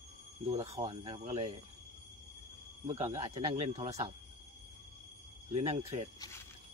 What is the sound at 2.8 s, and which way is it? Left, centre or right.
Speech, centre.